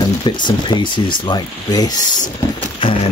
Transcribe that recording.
And bits and pieces like this, and